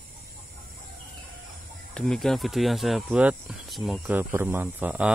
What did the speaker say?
Demikian video yang saya buat, semoga bermanfaat.